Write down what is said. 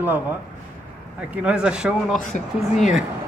Lavar. Aqui nós achamos nossa cozinha.